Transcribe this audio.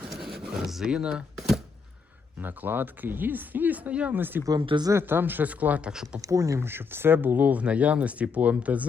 Корзина, накладки. Є наявності по МТЗ, там ще склад. Так що поповнюємо, щоб все було в наявності по МТЗ.